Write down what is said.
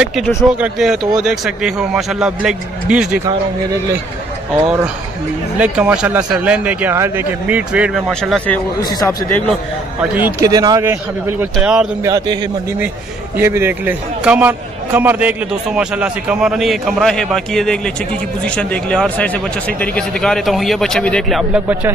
के जो शौक रखते हैं तो वो देख सकते हो माशाल्लाह। ब्लैक बीच दिखा रहा हूँ, ये देख ले। और ब्लैक का माशाल्लाह से लेन देखे, हार देखे, मीट वेट में माशाल्लाह से उस हिसाब से देख लो। बाकी ईद के दिन आ गए, अभी बिल्कुल तैयार दुम भी आते हैं मंडी में। ये भी देख ले, कमर कमर देख ले दोस्तों, माशाल्लाह से कमर नहीं है, कमरा है। बाकी ये देख ले, चक्की की पोजीशन देख ले, हर साइड से बच्चा सही तरीके से दिखा देता हूँ। ये बच्चा भी देख ले, अबलग बच्चा।